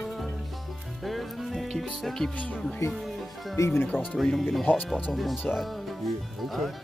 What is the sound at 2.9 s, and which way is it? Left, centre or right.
Music, centre.